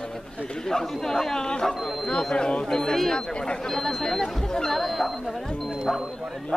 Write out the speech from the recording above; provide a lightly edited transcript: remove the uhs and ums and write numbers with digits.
No, però sí, i a la sala.